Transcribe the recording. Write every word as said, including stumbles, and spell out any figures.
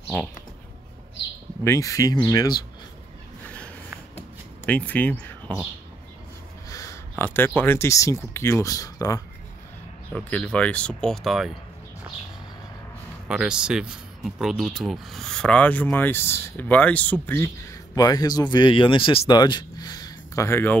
Ó, bem firme mesmo. Bem firme, ó. Até quarenta e cinco quilos, tá? É o que ele vai suportar aí. Parece ser um produto frágil, mas vai suprir, vai resolver aí a necessidade de carregar.